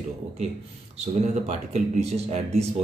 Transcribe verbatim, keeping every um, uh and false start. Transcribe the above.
Okay, so whenever the particle reaches at this